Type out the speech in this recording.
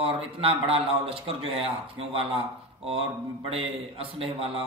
और इतना बड़ा लाव लश्कर जो है हाथियों वाला और बड़े असलहे वाला।